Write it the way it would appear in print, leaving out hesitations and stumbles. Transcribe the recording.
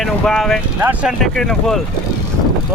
ઊભા આવે નરસંગ ટેકરીનું ફૂલ.